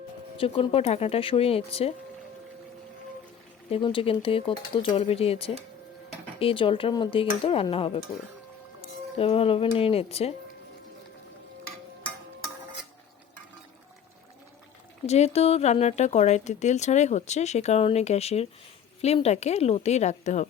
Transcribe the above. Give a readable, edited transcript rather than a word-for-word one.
কিছুক্ষণ পর ঢাকনাটা সরিয়ে নিচ্ছে। দেখুন চিকেন থেকে কত জল বেরিয়েছে। এই জলটার মধ্যেই কিন্তু রান্না হবে পুরো। তো ভালোভাবে নেড়ে নিচ্ছে। যেহেতু রান্নাটা কড়াইতে তেল ছাড়াই হচ্ছে, সে কারণে গ্যাসের ফ্লেমটাকে লোতেই রাখতে হবে।